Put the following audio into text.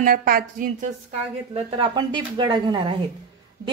5 inch का घेतलं तर आपण डीप गळा घेणार आहेत.